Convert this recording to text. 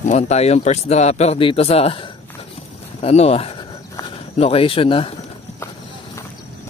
Mukhang tayo yung first dropper dito sa ano location na.